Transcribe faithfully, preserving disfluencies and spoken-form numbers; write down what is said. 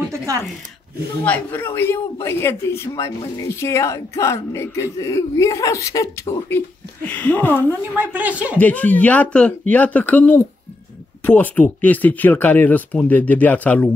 Multă carne. Nu mai vreau eu, băieții, să mai mănânce carne, că era sătui. Nu, nu ne mai place. Deci iată, iată că nu postul este cel care răspunde de viața lumii.